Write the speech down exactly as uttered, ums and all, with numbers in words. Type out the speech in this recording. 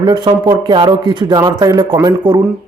Tablet সম্পর্কে আরও কিছু জানার থাকলে কমেন্ট করুন।